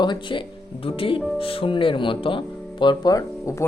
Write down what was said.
হচ্ছে দুটি শূন্যের মতো পরপর উপর।